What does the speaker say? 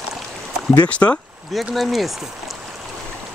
Бег что? Бег на месте.